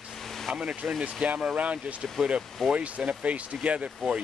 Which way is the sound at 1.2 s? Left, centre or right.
Right.